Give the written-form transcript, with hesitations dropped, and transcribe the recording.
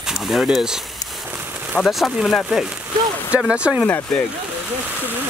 Oh, there it is. Oh, that's not even that big. No. Devin, that's not even that big.